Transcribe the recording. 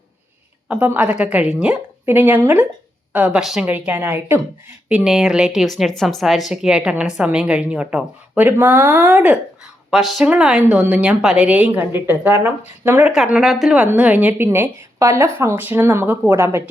അപ്പം അതൊക്കെ കഴിഞ്ഞ് പിന്നെ ഞങ്ങൾ ഭക്ഷണം കഴിക്കാനായിട്ടും പിന്നെ റിലേറ്റീവ്സിന്റെ അടുത്ത് സംസാരിച്ചൊക്കെ ആയിട്ട് അങ്ങനെ സമയം കഴിഞ്ഞു കേട്ടോ. ഒരുപാട് വർഷങ്ങളായെന്ന് തോന്നുന്നു ഞാൻ പലരെയും കണ്ടിട്ട്. കാരണം നമ്മളിവിടെ കർണാടകത്തിൽ വന്നു കഴിഞ്ഞാൽ പിന്നെ പല ഫങ്ഷനും നമുക്ക് കൂടാൻ പറ്റി.